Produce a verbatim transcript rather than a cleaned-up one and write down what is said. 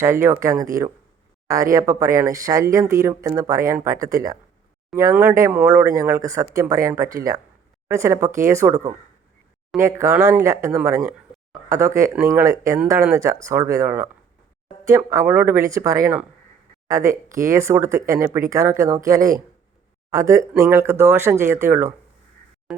ശല്യമൊക്കെ അങ്ങ് തീരും. ആര്യപ്പ പറയാണ്, ശല്യം തീരും എന്ന് പറയാൻ പറ്റത്തില്ല. ഞങ്ങളുടെ മോളോട് ഞങ്ങൾക്ക് സത്യം പറയാൻ പറ്റില്ല. അവൾ ചിലപ്പോൾ കേസ് കൊടുക്കും, എന്നെ കാണാനില്ല എന്നും പറഞ്ഞ്. അതൊക്കെ നിങ്ങൾ എന്താണെന്ന് വെച്ചാൽ സോൾവ് ചെയ്തോളണം. സത്യം അവളോട് വിളിച്ച് പറയണം. അതെ, കേസ് കൊടുത്ത് എന്നെ പിടിക്കാനൊക്കെ നോക്കിയാലേ അത് നിങ്ങൾക്ക് ദോഷം ചെയ്യത്തേ ഉള്ളൂ.